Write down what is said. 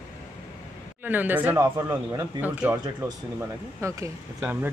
లోనే ఉందా sir? Present ఆఫర్లో ఉంది మేడం. ప్యూర్ జార్జెట్లో వస్తుంది మనకి. ఇట్లా.